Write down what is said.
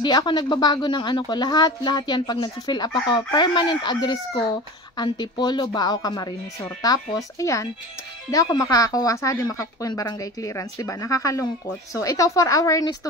Di ako nagbabago ng ano ko. Lahat yan pag nag-fill up ako, permanent address ko, Antipolo, Baao, Camarines Sur. Tapos, ayan, di ako makakakuha sa di makakuha ng barangay clearance, diba? Nakakalungkot. So, ito for awareness to.